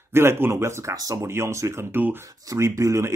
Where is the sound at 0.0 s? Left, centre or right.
Right.